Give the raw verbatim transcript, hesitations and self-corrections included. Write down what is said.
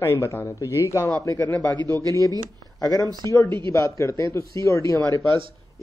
Time बताना है। तो यही काम आपने करना है बाकी दो के लिए भी। अगर हम सी और डी की बात करते हैं तो सी और डी हमारे पास।